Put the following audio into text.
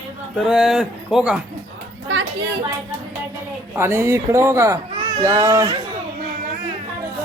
तर हो का, आणि इकडं हो का या.